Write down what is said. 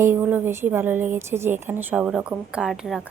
এইগুলো বেশি ভালো লেগেছে যে এখানে সব রকম কার্ড রাখা।